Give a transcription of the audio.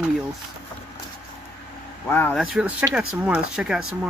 Wheels. Wow, that's real. Let's check out some more. Let's check out some more.